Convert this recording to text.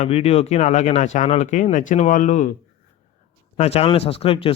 వీడియోకి అలాగే నా ఛానల్కి. నచ్చిన వాళ్ళు నా ఛానల్ని సబ్స్క్రైబ్ చేసుకో.